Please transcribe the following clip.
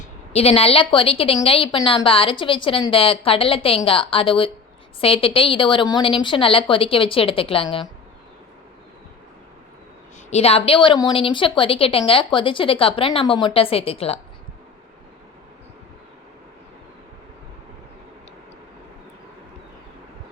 இது நல்லா கொதிக்குதுங்க. இப்போ நம்ம அரைச்சி வச்சுருந்த கடலை தேங்காய் அதை சேர்த்துட்டு இதை ஒரு 3 நிமிஷம் நல்லா கொதிக்க வச்சு எடுத்துக்கலாங்க. இதை அப்படியே ஒரு 3 நிமிஷம் கொதிக்கட்டுங்க. கொதிச்சதுக்கப்புறம் நம்ம முட்டை சேர்த்துக்கலாம்.